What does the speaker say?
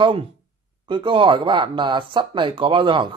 Không? Cái câu hỏi các bạn là sắt này có bao giờ hỏng?